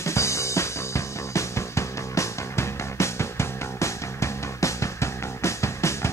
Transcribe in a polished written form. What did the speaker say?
(no speech)